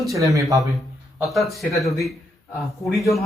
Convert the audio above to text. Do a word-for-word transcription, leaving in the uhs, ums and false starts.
ছেলে মেয়ে পাবে। অর্থাৎ সেটা যদি কুড়ি জন।